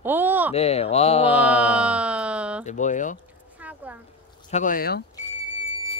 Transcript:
오! 네, 와. 우와. 네, 뭐예요? 사과. 사과예요?